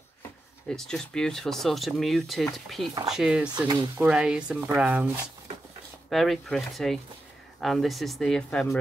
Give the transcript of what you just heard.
It's just beautiful, sort of muted peaches and greys and browns. Very pretty. And this is the ephemera.